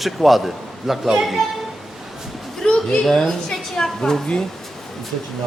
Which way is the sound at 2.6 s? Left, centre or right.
Left.